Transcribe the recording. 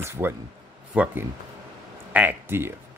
Wasn't fucking active.